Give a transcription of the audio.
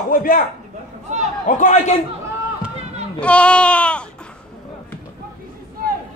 Ouais, bien. Encore un Ken. Oh.